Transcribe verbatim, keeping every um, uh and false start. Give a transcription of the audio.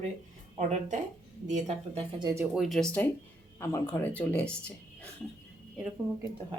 Order দেয়, দিয়ে তারপর দেখা যায় যে ওই ড্রেসটাই আমার ঘরে চলে এসছে, এরকমও কিন্তু হয়।